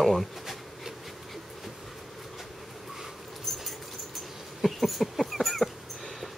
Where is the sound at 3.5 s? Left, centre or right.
Centre.